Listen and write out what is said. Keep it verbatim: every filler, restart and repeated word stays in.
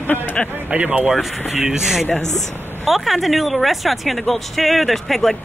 I get my words confused. Yeah, he does. All kinds of new little restaurants here in the Gulch too. There's Peg Leg.